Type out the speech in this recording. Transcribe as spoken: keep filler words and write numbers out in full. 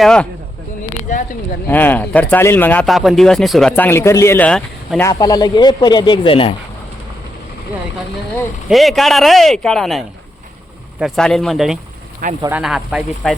हो. तुम्ही बी जा, तुम्ही घर. हां, तर चालेल मग. आता आपण दिवसनी सुरुवात चांगली करली आहे आणि आपल्याला लगे पर्याय एक जण आहे. हे काढा रे, काढा नाही. तर चालेल मंडळी, आम्ही थोडा ना हातपाय बीतपाय.